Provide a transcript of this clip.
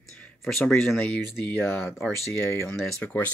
For some reason, they use the RCA on this. Of course,